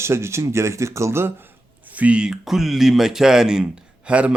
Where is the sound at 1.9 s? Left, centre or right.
Right.